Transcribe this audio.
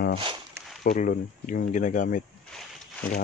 Porlon yung ginagamit.